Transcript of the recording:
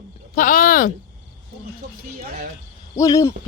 พ่อ อุ้ยลืม